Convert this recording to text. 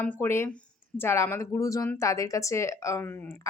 করে যারা আমাদের গুরুজন তাদের কাছে।